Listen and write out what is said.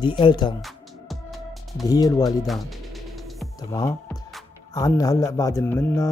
Die Eltern اللي هي الوالدان. تمام. عنا هلأ بعد منا.